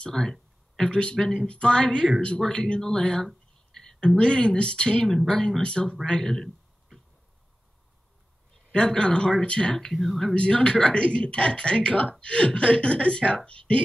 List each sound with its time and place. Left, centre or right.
0.1 s a sound: centre
0.8 s speech: centre
1.2 s speech: centre
3.7 s a sound: centre
4.2 s speech: centre
5.6 s speech: centre
6.0 s a sound: centre
8.7 s speech: centre
9.8 s speech: centre
10.3 s speech: left